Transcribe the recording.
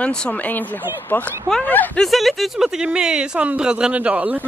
Som egentlig hopper. What? Det ser litt ut som at jeg er med i sånn Brødrene Dal.